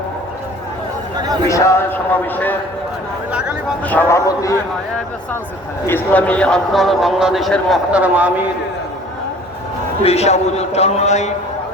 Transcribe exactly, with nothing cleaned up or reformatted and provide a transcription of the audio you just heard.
বিশাল সমাবেশের সভাপতি, ইসলামী আন্দোলন বাংলাদেশের মহতারাম আমির পীর সাহেব হুজুর চরমোনাই।